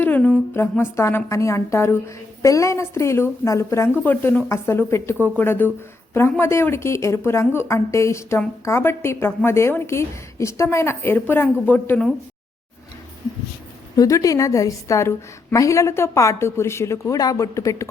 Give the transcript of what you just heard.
నుదురును బ్రహ్మస్థానం అని అంటారు. పెళ్ళైన స్త్రీలు నలుపు రంగు బొట్టును అస్సలు పెట్టుకోకూడదు. బ్రహ్మదేవుడికి ఎరుపు రంగు అంటే ఇష్టం కాబట్టి బ్రహ్మదేవునికి ఇష్టమైన ఎరుపు రంగు బొట్టును నుదుటిన ధరిస్తారు. మహిళలతో పాటు పురుషులు కూడా బొట్టు.